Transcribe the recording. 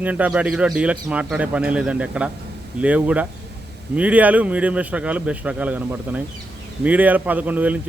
Syngenta Byadgi కూడా deluxe మాట్లాడే పనే లేదండి, ఎక్కడ లేవు కూడా. మీడియాలు మీడియం బెస్ట్ రకాలు, బెస్ట్ రకాలు కనబడుతున్నాయి. మీడియాలు 11,000 నుంచి.